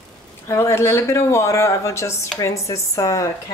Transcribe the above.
I will add a little bit of water. I will just rinse this.